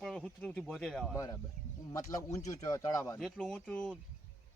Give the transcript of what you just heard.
સૂત્રથી બોધે જવાનું. બરાબર, મતલબ ઊંચું ચડાવવાનું. જેટલું ઊંચું.